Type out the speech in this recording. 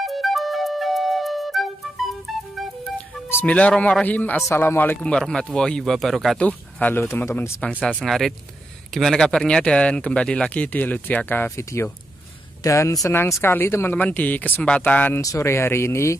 Bismillahirrahmanirrahim. Assalamualaikum warahmatullahi wabarakatuh. Halo teman-teman sebangsa Sengarit, gimana kabarnya? Dan kembali lagi di Lutfiaka Video. Dan senang sekali teman-teman di kesempatan sore hari ini.